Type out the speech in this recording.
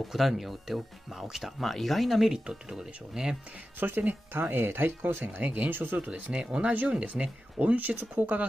クダウンによって、起きた、意外なメリットっていうところでしょうね。そしてね、大気汚染がね、減少するとですね、同じようにですね、温室効果ガ